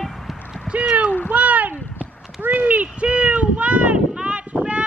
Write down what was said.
2, 1, 3, 2, 1. Much better.